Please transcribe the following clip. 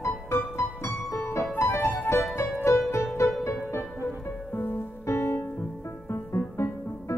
(no speech)